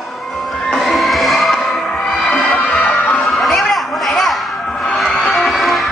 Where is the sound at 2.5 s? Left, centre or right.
Left.